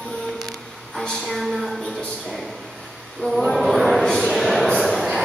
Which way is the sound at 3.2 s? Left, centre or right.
Centre.